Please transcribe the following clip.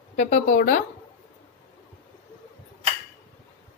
Pepper powder.